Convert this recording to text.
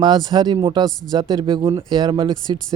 মাঝারি মোটা জাতের বেগুন এয়ার মালিক সিডস।